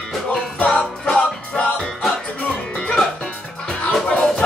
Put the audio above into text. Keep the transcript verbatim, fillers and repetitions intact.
We're gonna flop, flop, flop at the groove. Come on.